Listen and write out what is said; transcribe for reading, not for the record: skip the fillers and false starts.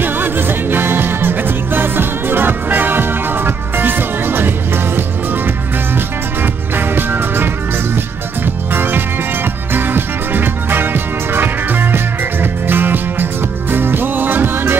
Andro zegny atsika samby ravoravo isôma hely.